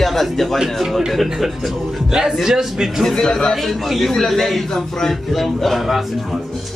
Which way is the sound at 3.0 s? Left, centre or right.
Centre.